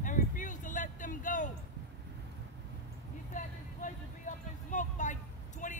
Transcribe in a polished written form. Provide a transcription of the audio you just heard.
And refused to let them go. He said this place will be up in smoke by 20.